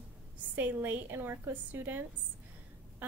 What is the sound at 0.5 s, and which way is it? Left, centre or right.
A woman's voice, right.